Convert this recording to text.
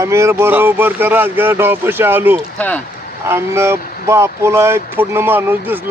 आम्ही बरोबर त्या राजगड ढोपाशी आलो आणि बापूला एक पुढनं माणूस दिसला.